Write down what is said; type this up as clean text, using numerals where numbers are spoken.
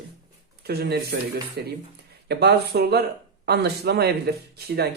Çözümleri şöyle göstereyim. Ya bazı sorular anlaşılamayabilir. Kişiden.